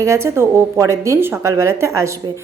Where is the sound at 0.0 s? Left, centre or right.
Right.